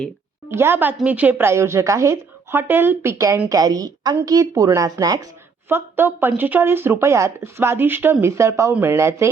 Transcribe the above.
या बातमीचे प्रायोजक आहेत hotel pick and carry, Ankit Purna snacks. फक्त 45 रुपयात स्वादिष्ट मिसळपाव मिळण्याचे.